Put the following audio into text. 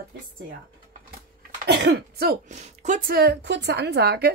Das wisst ihr ja. So, kurze Ansage.